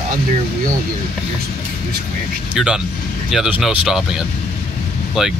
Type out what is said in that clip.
Under wheel, you're squished. You're done. Yeah, there's no stopping it. Like,